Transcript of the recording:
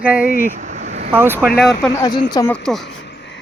काही पाऊस पडल्यावर पण अजून चमकतो.